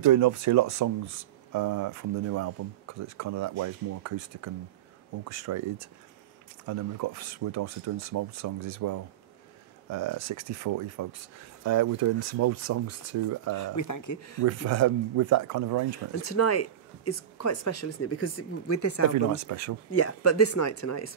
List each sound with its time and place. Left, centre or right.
0.0 s speech: right
13.6 s speech: left
14.4 s speech: right
16.2 s speech: left
19.3 s speech: right
19.9 s speech: left